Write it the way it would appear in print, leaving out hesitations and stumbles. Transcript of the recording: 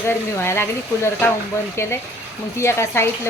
गरमी व्हायला लागली, कूलर काहून बंद केलंय. मग ती एका साईडला.